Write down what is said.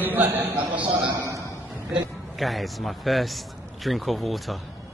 Guys, my first drink of water.